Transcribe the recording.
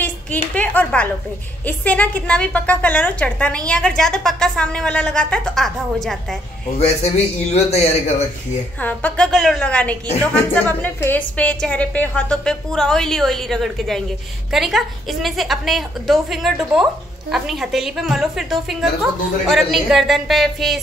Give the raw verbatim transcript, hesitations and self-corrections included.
Skin पे और बालों पे। इससे ना कितना भी पक्का कलर हो चढ़ता नहीं है। अगर ज्यादा पक्का सामने वाला लगाता है तो आधा हो जाता है। और वैसे भी ईलू ने तैयारी कर रखी है। हाँ, पक्का कलर लगाने की। तो हम सब अपने फेस पे, चेहरे पे, हाथों पे पूरा ऑयली ऑयली रगड़ के जाएंगे। कनिका, इसमें से अपने दो फिंगर डुबो, अपनी हथेली पे मलो, फिर दो फिंगर को, और अपनी गर्दन पे, फेस।